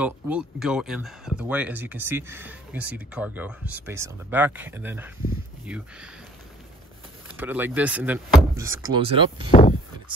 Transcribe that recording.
Will go in the way. As you can see, the cargo space on the back, and then you put it like this and then just close it up, and it's